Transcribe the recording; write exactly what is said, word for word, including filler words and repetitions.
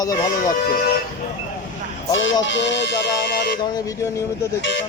বাজার ভালো যাচ্ছে, ভালো যাচ্ছে। যারা আমার এই ধরনের ভিডিও নিয়মিত দেখতে চান।